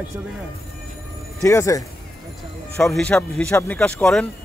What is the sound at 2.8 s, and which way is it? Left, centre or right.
Speech, centre.